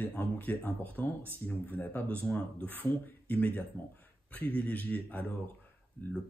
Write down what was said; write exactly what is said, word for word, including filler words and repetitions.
Un bouquet important si vous n'avez pas besoin de fonds immédiatement. Privilégiez alors le